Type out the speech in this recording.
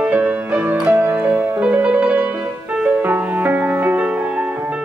(no speech)